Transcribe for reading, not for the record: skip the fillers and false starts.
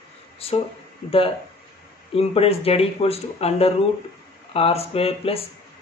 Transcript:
So the impedance Z equals to under root R square plus